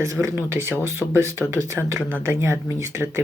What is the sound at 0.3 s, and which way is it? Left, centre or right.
Speech, right.